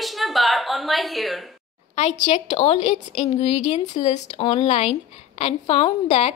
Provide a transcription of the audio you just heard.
Conditioner bar on my hair. I checked all its ingredients list online and found that